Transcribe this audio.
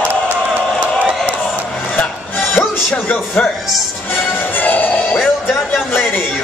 Now, who shall go first? Well done, young lady. You